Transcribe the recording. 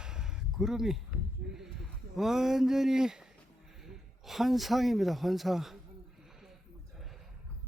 구름이 완전히 환상입니다. 환상.